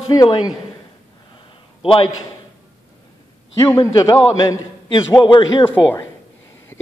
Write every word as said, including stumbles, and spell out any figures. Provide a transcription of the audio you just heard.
Feeling like human development is what we're here for.